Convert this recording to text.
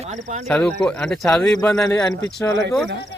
చదువుకో అంటే చదువు ఇబ్బంది అని అనిపించిన వాళ్ళకు.